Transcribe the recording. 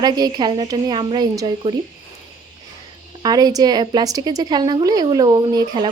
আগে এই খেলনাটা নিয়ে আমরা এনজয় করি। আর এই যে প্লাস্টিকের যে খেলনাগুলো, এগুলো ও নিয়ে খেলা।